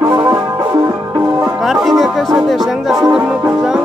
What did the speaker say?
कार्तिक 21 गते स्याङ्जा सदरमुकाम।